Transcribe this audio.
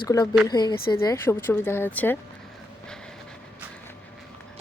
গুলো বের হয়ে গেছে, যে সবুজ সবুজ দেখা যাচ্ছে।